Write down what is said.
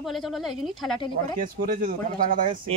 বলে চলে এই জন্যই ঠেলাঠেলি করে। কেস করেছে তো, টাকা।